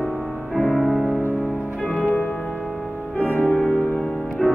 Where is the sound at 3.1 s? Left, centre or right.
Left.